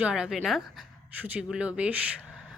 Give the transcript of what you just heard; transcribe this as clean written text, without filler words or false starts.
জড়াবে না, সুজিগুলো বেশ।